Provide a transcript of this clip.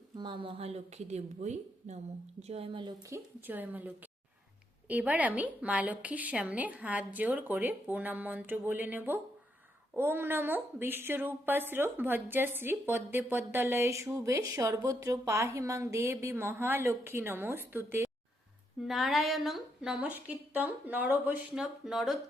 মা মহালক্ষ্মী দেব্যই নমঃ। জয় মা লক্ষ্মী, জয় মা লক্ষ্মী। এবার আমি মা লক্ষ্মীর সামনে হাত জোর করে প্রণাম মন্ত্র বলে নেব। ওং নমো বিশ্বরূপাশ্র ভজ্জাশ্রী পদ্মে পদ্মালয়ে শুভে সর্বত্র পাহিমাং দেবী মহালক্ষ্মী নমস্তুতে। নারায়ণং নমস্কৃত্যং নরবৈষ্ণব নর।